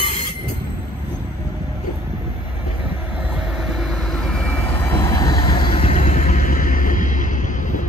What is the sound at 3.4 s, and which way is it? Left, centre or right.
Vehicle, centre.